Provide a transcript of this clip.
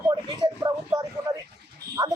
BJP ప్రభుత్వానికి ఉన్నది.